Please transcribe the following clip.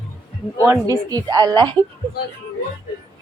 One biscuit I like.